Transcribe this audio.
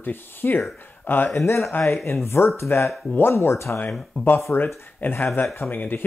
To here. And then I invert that one more time, buffer it, and have that coming into here.